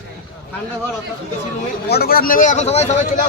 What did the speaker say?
ঠান্ডা ঘর অর্থাৎ এসি রুমে। অটোগ্রাফ নেবে এখন সবাই, সবাই চলে।